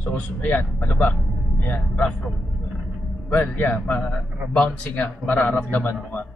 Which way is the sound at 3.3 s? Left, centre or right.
Left.